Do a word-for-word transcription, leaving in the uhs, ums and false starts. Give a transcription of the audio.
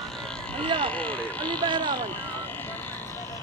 Ali बाहर।